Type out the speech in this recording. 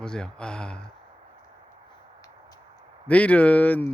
보세요. 아, 내일은.